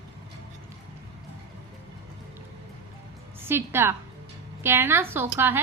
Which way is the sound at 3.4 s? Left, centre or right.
Centre.